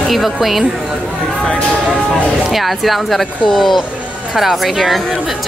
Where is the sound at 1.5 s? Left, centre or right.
Left.